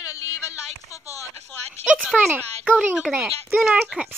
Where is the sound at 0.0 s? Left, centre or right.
Left.